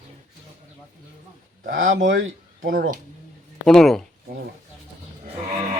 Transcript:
দাম ওই 15। 15। 15।